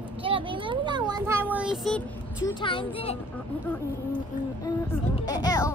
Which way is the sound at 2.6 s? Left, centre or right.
Centre.